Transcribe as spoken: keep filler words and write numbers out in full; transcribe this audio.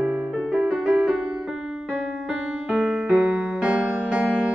(no speech)